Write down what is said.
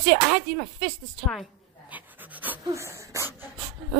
See, I had to use my fist this time.